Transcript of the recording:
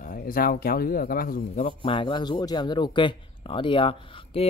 Đấy, dao kéo thứ là các bác dùng để các bác mài, các bác rũa cho em rất ok. Đó thì cái.